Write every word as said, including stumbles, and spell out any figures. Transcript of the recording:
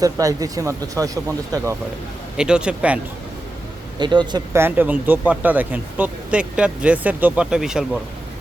Price দিচ্ছি মাত্র ছয়শো পঞ্চাশ টাকা অফারে। এটা হচ্ছে প্যান্ট, এটা হচ্ছে প্যান্ট এবং দোপাট্টা দেখেন, প্রত্যেকটা ড্রেসের দোপাট্টা বিশাল বড়।